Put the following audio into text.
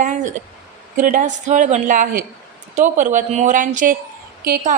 क्रीडास्थळ बनला आहे. तो पर्वत मोरांचे केकान.